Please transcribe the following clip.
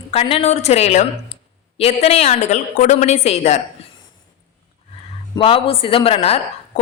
கண்ணனூர் சிறையிலும் எத்தனை ஆண்டுகள் கொடும்பணி செய்தார்? வ.உ. சிதம்பரனார்.